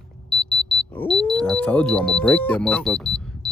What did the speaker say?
Ooh. I told you I'm gonna break that motherfucker.